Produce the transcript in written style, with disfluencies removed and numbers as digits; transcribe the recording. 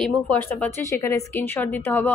Imo WhatsApp আছে, সেখানে screenshot দিতে হবে।